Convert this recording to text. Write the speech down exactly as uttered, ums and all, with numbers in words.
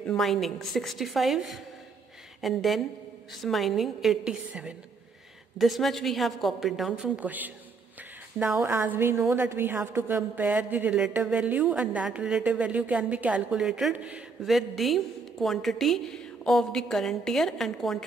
Mining sixty-five and then mining eighty-seven. This much we have copied down from question. Now as we know that we have to compare the relative value, and that relative value can be calculated with the quantity of the current year and quantity.